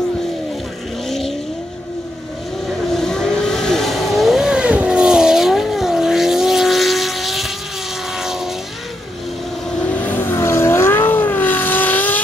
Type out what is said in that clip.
Overkill. Genesis.